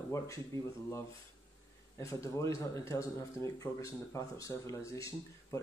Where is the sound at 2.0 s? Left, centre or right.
Centre.